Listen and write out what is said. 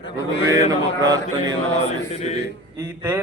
ಪ್ರಭುವೇ, ನಮ್ಮ ಪ್ರಾರ್ಥನೆಯನ್ನು ಆಲಿಸಿರಿ. ಈ.